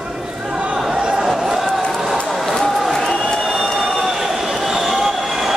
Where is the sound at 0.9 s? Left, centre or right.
Centre.